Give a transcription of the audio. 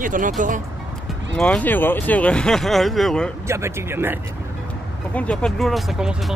T'en as encore un. Ouais, c'est vrai, c'est vrai, c'est vrai. Diabétique de merde. Par contre, y a pas de l'eau là, ça commence à être.